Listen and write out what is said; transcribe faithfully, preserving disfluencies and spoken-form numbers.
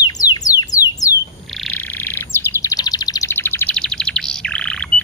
(no speech)